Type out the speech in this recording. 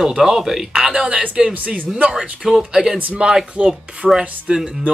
Derby. And our next game sees Norwich come up against my club, Preston.